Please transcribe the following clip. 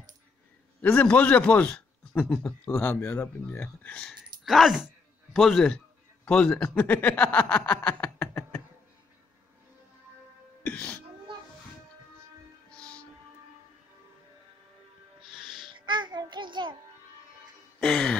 Kızım poz ver poz. Allah'ım yarabbim ya. Kız! Poz ver. Poz ver. Ah kızım.